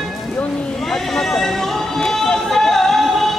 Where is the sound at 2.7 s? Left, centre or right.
Centre.